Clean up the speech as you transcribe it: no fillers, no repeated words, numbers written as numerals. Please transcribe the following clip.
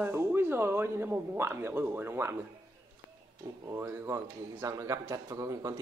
Úi rồi ôi, nhìn nó mồm ngoạm kìa, ôi ôi nó ngoạm kìa. Ôi, cái răng nó găm chặt vào con.